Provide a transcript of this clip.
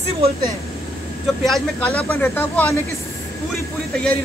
बोलते हैं, जो प्याज में कालापन रहता है वो आने की पूरी पूरी तैयारी।